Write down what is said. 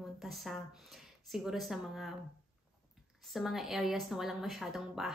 Pumunta sa siguro sa mga areas na walang masyadong bahay.